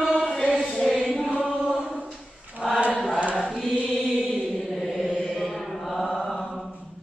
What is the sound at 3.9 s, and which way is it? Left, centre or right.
Chant, centre.